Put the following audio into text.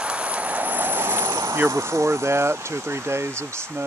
Year before that, 2 or 3 days of snow.